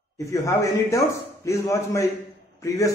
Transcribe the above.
If you have any doubts, please watch my previous